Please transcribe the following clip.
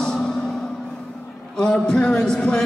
Our parents planted.